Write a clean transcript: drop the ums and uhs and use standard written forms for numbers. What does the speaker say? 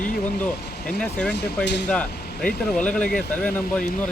ಈ ಒಂದು NH 75 ಇಂದ ರೈತರ ಹೊಲಗಳಿಗೆ ಸರ್ವೆ ನಂಬರ್ 200.